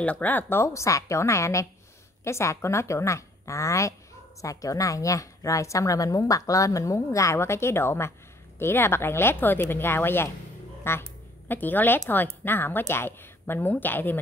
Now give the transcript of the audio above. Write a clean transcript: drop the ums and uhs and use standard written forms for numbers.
Lực rất là tốt. Sạc chỗ này anh em, cái sạc của nó chỗ này đấy, sạc chỗ này nha. Rồi xong rồi mình muốn bật lên, mình muốn gài qua cái chế độ mà chỉ ra bật đèn led thôi thì mình gài qua vậy. Đây, nó chỉ có led thôi, nó không có chạy. Mình muốn chạy thì mình.